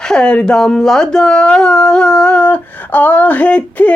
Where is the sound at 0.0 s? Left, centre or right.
Centre.